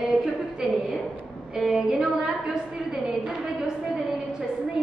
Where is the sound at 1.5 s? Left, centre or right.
Centre.